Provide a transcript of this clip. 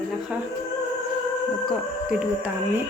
นะคะ แล้วก็ไปดูตามนี้